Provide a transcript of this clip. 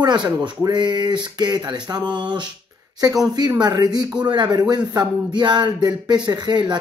Buenas amigos culés, ¿qué tal estamos? Se confirma el ridículo y la vergüenza mundial del PSG en la